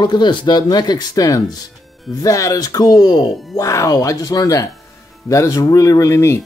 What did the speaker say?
Look at this, the neck extends. That is cool. Wow, I just learned that. That is really, really neat.